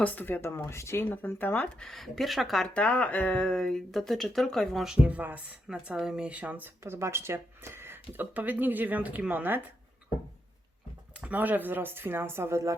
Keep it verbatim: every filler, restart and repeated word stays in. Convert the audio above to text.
Prostu wiadomości na ten temat. Pierwsza karta y, dotyczy tylko i wyłącznie Was na cały miesiąc. Zobaczcie, odpowiednik dziewiątki monet. Może wzrost finansowy dla